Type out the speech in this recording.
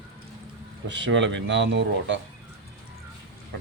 Fresh വെളമീൻ 400 രൂപ കേട്ടോ.